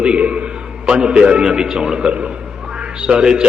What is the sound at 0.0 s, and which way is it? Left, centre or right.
A man's voice, right.